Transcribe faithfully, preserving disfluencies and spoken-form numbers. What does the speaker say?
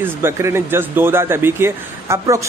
इस बकरे ने जस्ट दो दांत अभी किए, अप्रोक्स।